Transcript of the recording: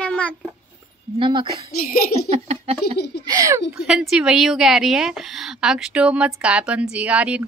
नमक। नमक। पंछी वही कह रही है, अक स्टोव मच का है पंछी, आर्यन।